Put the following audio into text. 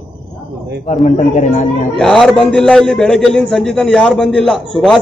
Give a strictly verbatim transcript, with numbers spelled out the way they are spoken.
Department ಕರೆ ನಾನು. ಯಾರು ಬಂದಿಲ್ಲ ಇಲ್ಲಿ, ಬೆಳಗ್ಗೆಲಿಂದ ಸಂಜೆ ತನಕ ಯಾರು ಬಂದಿಲ್ಲ. ಸುಭಾಷ್.